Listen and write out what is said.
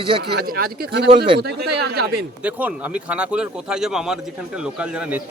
কি বলবেন? কোথায় কোথায় আর যাবেন? দেখুন, আমি খানাকুলের কোথায় যাবো, আমার যেখানকার লোকাল যারা নেতৃত্ব।